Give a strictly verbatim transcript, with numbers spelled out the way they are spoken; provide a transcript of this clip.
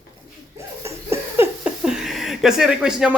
Kasi request niya.